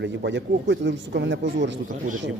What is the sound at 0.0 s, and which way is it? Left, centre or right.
Speech, right.